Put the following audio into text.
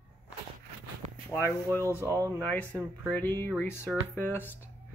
Flywheel's all nice and pretty, resurfaced.